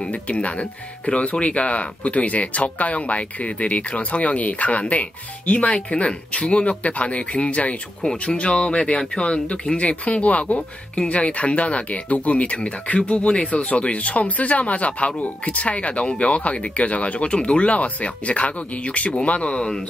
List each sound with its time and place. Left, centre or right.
0.1 s speech: left